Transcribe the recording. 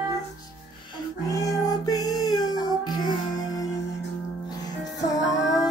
And we will be okay.